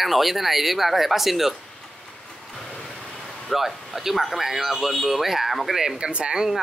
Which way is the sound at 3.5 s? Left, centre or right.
Centre.